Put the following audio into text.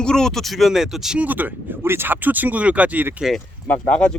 맹그로브 또 주변에 또 친구들, 우리 잡초 친구들까지 이렇게 막 나가지고.